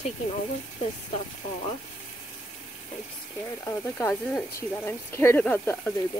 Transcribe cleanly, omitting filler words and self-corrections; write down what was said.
Taking all of this stuff off. I'm scared. Oh, the gauze isn't too bad. I'm scared about the other bit.